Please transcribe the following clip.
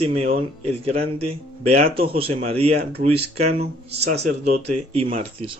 Simeón el Grande, Beato José María Ruiz Cano, sacerdote y mártir.